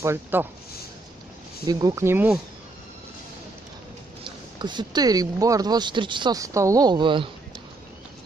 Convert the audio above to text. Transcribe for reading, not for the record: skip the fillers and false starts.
Пальто. Бегу к нему. Кафетерий, бар, 24 часа, столовая.